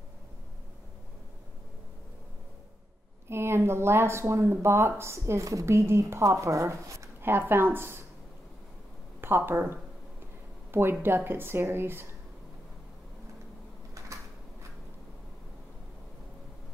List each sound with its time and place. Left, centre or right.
3.3 s speech: right
7.2 s speech: right
9.2 s speech: right
13.9 s a sound: right